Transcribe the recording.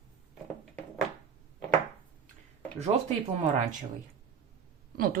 Жовтий і помаранчевий. Ну, тут